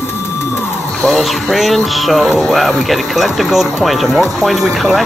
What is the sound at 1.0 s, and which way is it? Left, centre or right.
Music, centre.